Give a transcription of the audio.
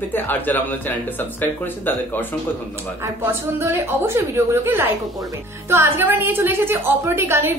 পেতে। আর যারা আমাদের চ্যানেলটা সাবস্ক্রাইব করেছেন তাদেরকে অসংখ্য ধন্যবাদ। আর পছন্দ হলে অবশ্যই ভিডিওগুলোকে লাইকও করবেন। তো আজকে আমরা নিয়ে চলে এসেছি অপরটি গানের।